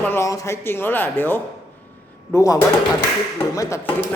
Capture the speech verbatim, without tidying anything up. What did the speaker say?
มาลองใช้จริงแล้วแหละเดี๋ยว ดูก่อนว่าจะตัดคลิปหรือไม่ตัดคลิปนะ